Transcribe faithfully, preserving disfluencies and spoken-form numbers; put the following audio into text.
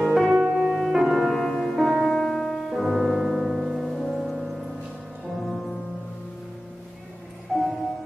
(no speech)